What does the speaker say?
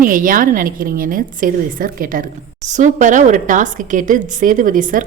நீங்கள் யாரு நினைக்கிறீங்கன்னு சேதுபதி சார் கேட்டார். சூப்பராக ஒரு டாஸ்க் கேட்டு சேதுபதி சார்.